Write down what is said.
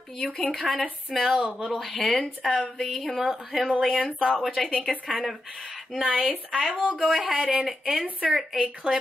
You can kind of smell a little hint of the Himalayan salt, which I think is kind of nice. I will go ahead and insert a clip.